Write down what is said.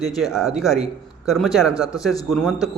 अधिकारी कर्मचाऱ्यांचा तसेच गुणवंत.